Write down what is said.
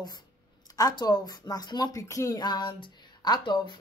Out of na small pikin and out of.